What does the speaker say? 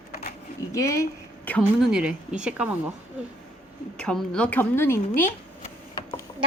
이게 겹눈이래. 이 새까만 거. 너 겹눈 있니?